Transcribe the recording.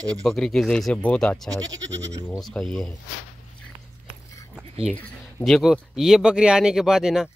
बकरी के जैसे बहुत अच्छा उसका ये है। ये देखो, ये बकरी आने के बाद है ना।